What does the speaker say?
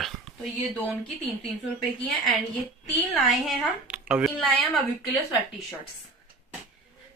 तो ये दो उनकी 300-300 रुपए की हैं। एंड ये तीन लाए हैं हम, तीन लाए हैं हम अभी के लिए sweat T shirts.